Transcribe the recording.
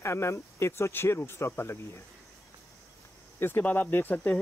MM 106 root stock पर लगी है। इसके बाद आप देख सकते हैं।